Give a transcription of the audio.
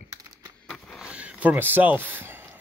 For myself.